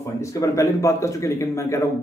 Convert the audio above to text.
इसके बारे में पहले भी बात कर चुके, लेकिन मैं कह रहा हूँ।